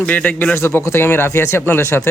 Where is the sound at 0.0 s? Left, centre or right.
Left.